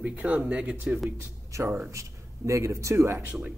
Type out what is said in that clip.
Become negatively charged, -2 actually.